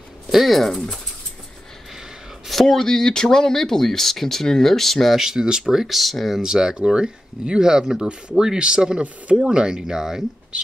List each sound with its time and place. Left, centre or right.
0.3 s speech: centre
2.4 s speech: centre
5.2 s speech: centre